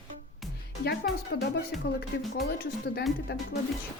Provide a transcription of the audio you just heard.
Як вам сподобався колектив коледжу, студенти та викладачі?